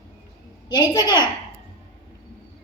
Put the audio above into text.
यायचं का?